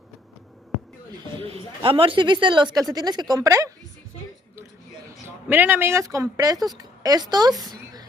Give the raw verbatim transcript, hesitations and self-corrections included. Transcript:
Amor, ¿sí viste los calcetines que compré? Sí. Miren, amigas, compré estos, estos.